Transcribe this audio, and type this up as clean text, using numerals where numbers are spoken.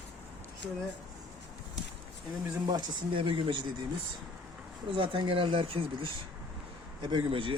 Şöyle evimizin bahçesinde ebe gümeci dediğimiz. Bunu zaten genelde herkes bilir. Ebe gümeci.